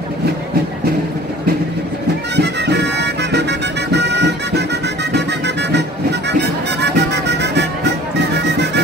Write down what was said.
(no speech)